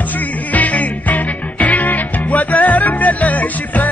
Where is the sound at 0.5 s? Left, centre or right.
Left.